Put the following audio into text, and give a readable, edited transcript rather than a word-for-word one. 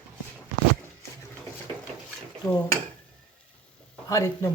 તો આ રીતનો.